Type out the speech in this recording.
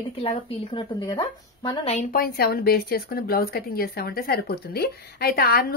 ఇలాగా పీలుకున్నట్టుంది కదా, మనం 9.7 బేస్ చేసుకుని బ్లౌజ్ కటింగ్ చేస్తామంటే సరిపోతుంది. అయితే ఆర్మ్